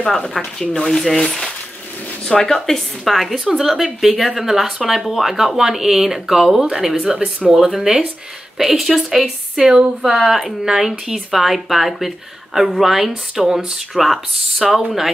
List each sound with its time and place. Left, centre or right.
0.0 s speech: centre
2.3 s speech: centre
3.1 s a woman's voice: centre